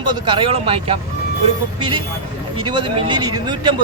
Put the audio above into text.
കറയോളം വാങ്ങിക്കാം. ഒരു കുപ്പിയിൽ 20 മില്ലിയിൽ 250.